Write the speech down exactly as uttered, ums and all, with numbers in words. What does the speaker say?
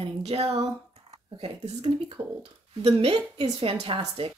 Tanning gel. Okay, this is gonna be cold. The mitt is fantastic.